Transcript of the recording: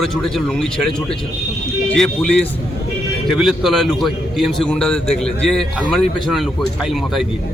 ছুটেছিল, লুঙ্গি ছেড়ে ছুটেছিল। যে পুলিশ টেবিলের তলায় লুকোয় টিএমসি গুন্ডাদের দেখলে, যে আলমারির পেছনে লুকোয় ফাইল মাথায় দিয়ে।